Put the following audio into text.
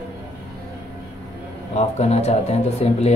Of करना चाहते हैं तो सिंपली।